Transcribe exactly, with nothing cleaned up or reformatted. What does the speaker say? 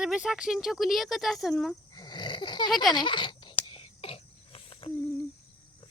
बी साक्षी आणि छकुली एकच असन मग, है का नाही? हम्म.